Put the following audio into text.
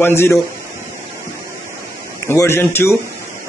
10 version 2.